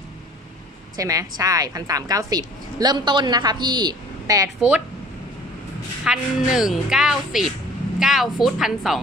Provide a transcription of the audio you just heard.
ใช่ไหมใช่1,390เริ่มต้นนะคะพี่8 ฟุต 1,190 9 ฟุต1,200